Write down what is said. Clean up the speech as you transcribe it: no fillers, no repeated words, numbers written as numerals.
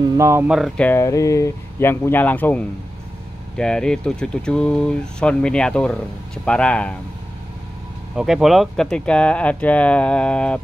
Nomor dari yang punya langsung dari 77 Sound Miniatur Jepara. Oke bolo, ketika ada.